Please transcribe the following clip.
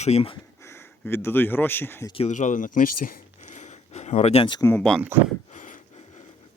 Що їм віддадуть гроші, які лежали на книжці в радянському банку.